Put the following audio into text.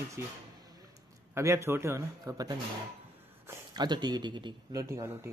चाहिए। अभी आप छोटे हो ना तो पता नहीं है आपको। अच्छा ठीक है ठीक है ठीक है, लो ठीक है, लो ठीक।